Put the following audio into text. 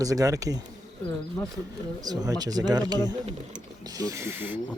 Zegarki. Słuchajcie, zegarki.